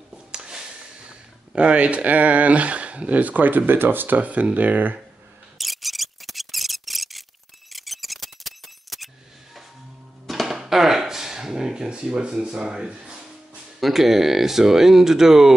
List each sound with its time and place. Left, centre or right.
0.3 s speech: centre; by 4.2 s right
4.2 s speech: right
5.6 s a sound: centre
10.2 s music: centre; by 13.2 s right
13.7 s speech: centre